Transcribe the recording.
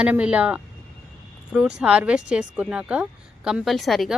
మనం ఇలా fruits harvest చేసుకున్నాక కంపల్సరీగా.